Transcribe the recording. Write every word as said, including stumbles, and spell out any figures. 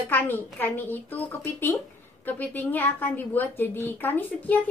Kani. Kani itu kepiting. Kepitingnya akan dibuat jadi kani sukiyaki.